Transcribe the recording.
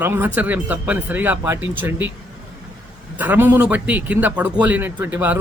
బ్రహ్మచర్యం తప్పనిసరిగా పాటించండి. ధర్మమును బట్టి కింద పడుకోలేనటువంటి వారు.